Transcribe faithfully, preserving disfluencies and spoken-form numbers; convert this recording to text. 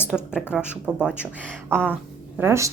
Торт прикрашу, побачу. А решта.